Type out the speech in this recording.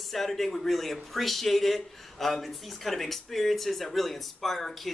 Saturday. We really appreciate it. It's these kind of experiences that really inspire our kids.